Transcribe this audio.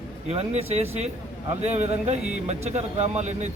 ఇవన్నీ చేసి అదేవిధంగా ఈ మత్స్యకార గ్రామాలు ఎన్ని.